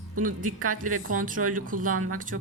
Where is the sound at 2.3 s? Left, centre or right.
Right.